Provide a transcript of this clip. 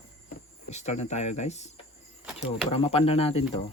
Start na tayo guys. So para mapandar natin to,